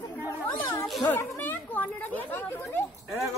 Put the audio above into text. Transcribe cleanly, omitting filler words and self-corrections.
কর্নাটা দিয়েছে একটুখানি।